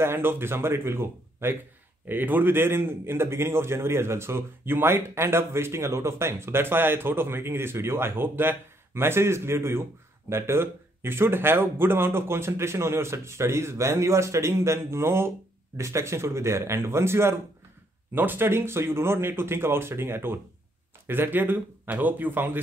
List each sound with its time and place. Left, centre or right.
0.0 s a man's voice: right